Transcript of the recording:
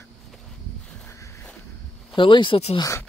At least it's a